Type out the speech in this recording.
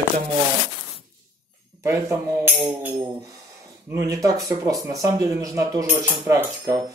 Поэтому, ну, не так все просто. На самом деле нужна тоже очень практика.